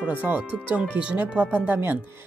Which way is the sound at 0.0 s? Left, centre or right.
Right.